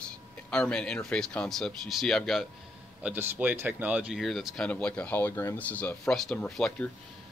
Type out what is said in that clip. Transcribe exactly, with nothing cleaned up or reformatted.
Iron Man interface concepts. You see I've got a display technology here that's kind of like a hologram. This is a frustum reflector.